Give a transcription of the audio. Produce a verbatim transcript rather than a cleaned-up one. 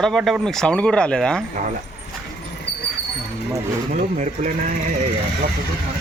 పడ్డప్పుడు మీకు సౌండ్ కూడా రాలేదా? రాలే. ఉరుములు మెరుపులైనా ఎట్లా?